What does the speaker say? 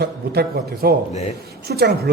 못할 것 같아서 네. 출장을 불러.